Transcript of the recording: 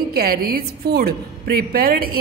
Carries food prepared.